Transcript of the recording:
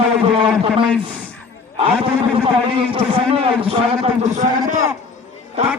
Comments ఆ తదుపరి ready చేశాను. వారికి స్వాగతం, సుస్వాగతం.